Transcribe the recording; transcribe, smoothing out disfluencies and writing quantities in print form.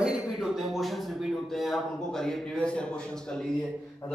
वही रिपीट होते हैं, क्वेश्चंस रिपीट होते हैं, आप उनको करिए, previous year questions कर लीजिए। मतलब।